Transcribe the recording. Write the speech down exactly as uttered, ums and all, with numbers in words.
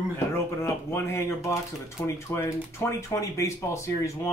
And it opening up one hanger box of the twenty twenty, twenty twenty Baseball Series one.